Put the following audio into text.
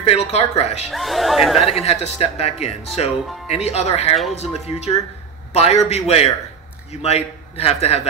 Fatal car crash, and Vadakin had to step back in. So any other Harolds in the future, buyer beware. You might have to have